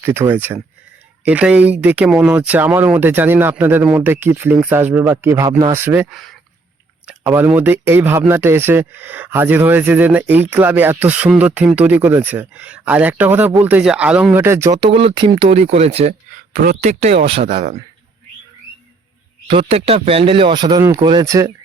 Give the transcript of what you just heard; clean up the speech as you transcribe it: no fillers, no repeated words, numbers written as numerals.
উপস্থিত হয়েছেন। এটাই দেখে মনে হচ্ছে আমার মধ্যে, জানি না আপনাদের মধ্যে কি ফিলিংস আসবে বা কি ভাবনা আসবে, আমার মধ্যে এই ভাবনাটা এসে হাজির হয়েছে যে না, এই ক্লাবে এত সুন্দর থিম তৈরি করেছে। আর একটা কথা বলতে যে আড়ংঘাটে যতগুলো থিম তৈরি করেছে প্রত্যেকটাই অসাধারণ, প্রত্যেকটা প্যান্ডেলই অসাধারণ করেছে।